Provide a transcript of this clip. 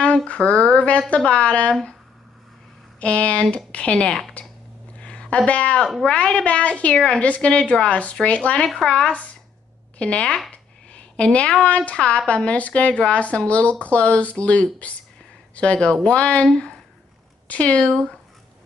Curve at the bottom, and connect. Right about here, I'm just going to draw a straight line across, connect, and now on top, I'm just going to draw some little closed loops. So I go 1, 2,